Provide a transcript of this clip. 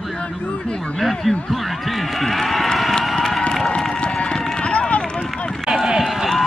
Player number 4, Matthew Karatansky.